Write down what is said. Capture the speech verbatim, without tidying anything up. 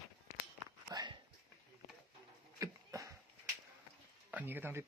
อันนี้ก็ต้องได้